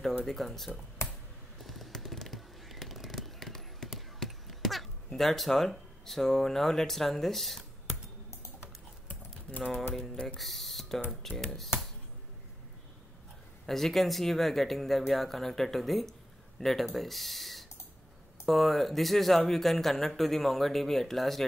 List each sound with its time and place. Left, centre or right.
0.2 s speech: centre
1.6 s a sound: centre
4.2 s speech: centre
9.1 s typing: left
10.2 s speech: centre
13.7 s speech: centre